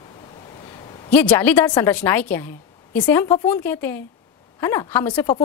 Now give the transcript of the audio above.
ये जालीदार संरचनाएं क्या हैं? इसे हम फफूंद कहते हैं, है ना। हम इसे फफूंद।